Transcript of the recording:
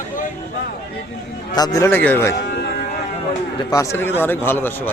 দাম দিল নাকি ভাই? এটা পার্সেন্ট কিন্তু অনেক ভালো দর্শক।